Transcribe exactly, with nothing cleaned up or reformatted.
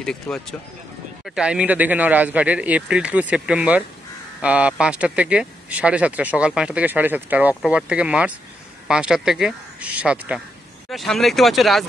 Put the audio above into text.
দেখতে পাচ্ছ টাইমিংটা দেখে নাও রাজঘাটের, April two September পাঁচটার থেকে সাড়ে সাতটা, সকাল পাঁচটা থেকে সাড়ে সাতটা, আর অক্টোবর থেকে মার্চ পাঁচটার থেকে সাতটা। সামনে দেখতে পাচ্ছ রাজ।